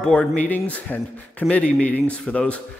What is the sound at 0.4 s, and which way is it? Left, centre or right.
A man's voice, left.